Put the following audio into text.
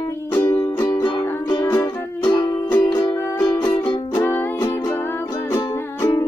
Ang nakalipas ay babalik natin.